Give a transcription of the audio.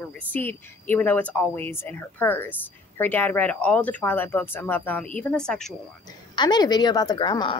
Receipt, even though it's always in her purse. Her dad read all the Twilight books and loved them, even the sexual ones. I made a video about the grandma.